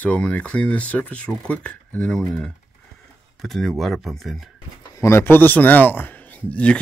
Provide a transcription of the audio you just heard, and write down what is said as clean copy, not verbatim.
So I'm going to clean this surface real quick, and then I'm going to put the new water pump in. When I pull this one out, you